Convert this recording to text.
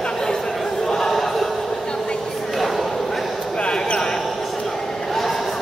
过来过来。